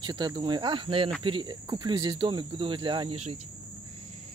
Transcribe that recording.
Что-то я думаю, наверное, куплю здесь домик, буду возле Ани жить.